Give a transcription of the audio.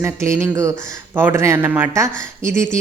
Cleaning పౌడరే అన్నమాట. ఇది.